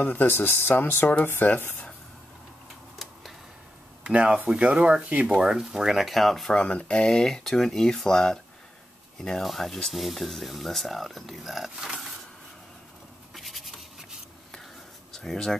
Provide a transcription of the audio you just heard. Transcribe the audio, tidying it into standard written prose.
That this is some sort of fifth. Now if we go to our keyboard, we're going to count from an A to an E flat. You know, I just need to zoom this out and do that. So here's our